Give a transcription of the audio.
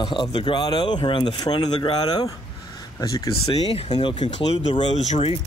Of the grotto, around the front of the grotto, as you can see, and they'll conclude the rosary.